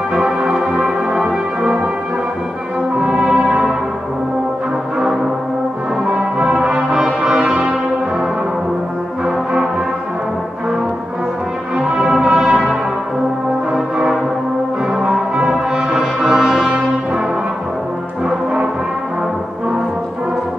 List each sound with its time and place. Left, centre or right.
0.1 s music: centre
3.1 s brass instrument: centre
6.4 s brass instrument: centre
9.2 s brass instrument: centre
12.0 s music: centre
15.0 s brass instrument: centre